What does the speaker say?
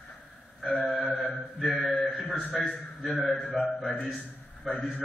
The Hilbert space generated by this.